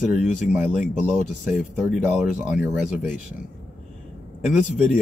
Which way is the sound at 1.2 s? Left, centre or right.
Left.